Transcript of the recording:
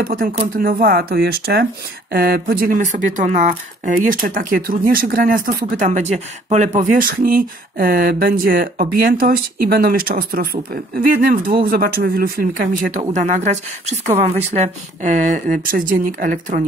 Potem kontynuowała to jeszcze. Podzielimy sobie to na jeszcze takie trudniejsze graniastosłupy. Tam będzie pole powierzchni, będzie objętość i będą jeszcze ostrosłupy. W jednym, w dwóch, zobaczymy, w ilu filmikach mi się to uda nagrać. Wszystko Wam wyślę przez dziennik elektroniczny.